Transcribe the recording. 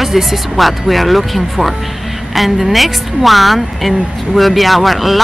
This is what we are looking for. And the next one, and will be our